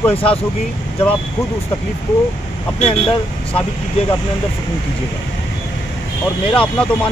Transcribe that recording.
को एहसास होगी जब आप खुद उस तकलीफ़ को अपने अंदर साबित कीजिएगा, अपने अंदर सुकून कीजिएगा। और मेरा अपना तो।